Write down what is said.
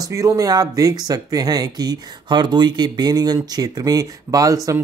तस्वीरों में आप देख सकते हैं कि हरदोई के बेनीगंज क्षेत्र में बाल श्रम